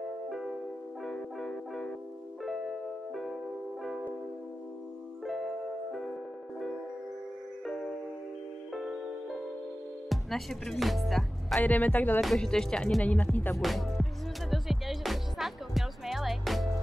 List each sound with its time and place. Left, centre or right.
0.3 s music: centre
1.0 s music: centre
2.4 s music: centre
5.2 s music: centre
8.7 s music: centre
10.0 s music: centre
11.6 s speech: left
12.4 s speech: centre
13.0 s speech: left
13.6 s music: centre